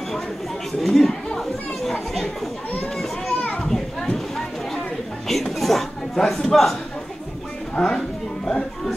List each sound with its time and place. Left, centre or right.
0.7 s speech: centre
3.3 s children playing: left
3.6 s children playing: centre
5.3 s a sound: centre
7.7 s speech: centre